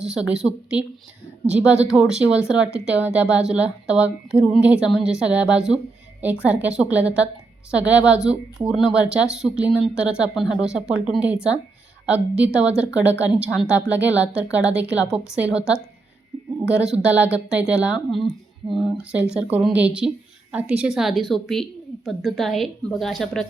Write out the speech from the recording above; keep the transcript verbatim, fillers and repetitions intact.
सगळी सुकती. जी बाजू थोडीशी वलसर वाटते तेव्हा त्या बाजूला तवा फिरवून घ्यायचा, म्हणजे सगळ्या बाजू एकसारख्या सुकल्या जातात. सगळ्या बाजू पूर्ण वरच्या सुकलीनंतरच आपण हा डोसा पलटून घ्यायचा. अगदी तवा जर कडक आणि छान तापला गेला तर कडा देखील आपोआप सेल होतात, गरजसुद्धा लागत नाही त्याला सैलसर करून घ्यायची. अतिशय साधी सोपी पद्धत आहे. बघा अशा प्रकारे.